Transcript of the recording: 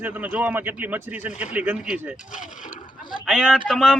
છે. તમે જોવામાં કેટલી મચ્છરી છે ને કેટલી ગંદકી છે અહીંયા તમામ.